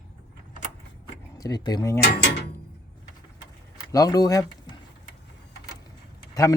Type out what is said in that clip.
จะได้เติมง่ายๆ ลองดูครับ ถ้ามัน